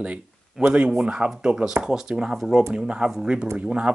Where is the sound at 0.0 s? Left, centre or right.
Right.